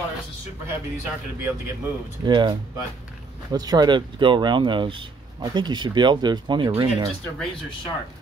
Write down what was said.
This is super heavy. These aren't going to be able to get moved. Yeah. But let's try to go around those. I think you should be able to. There's plenty of room there. Just a razor sharp.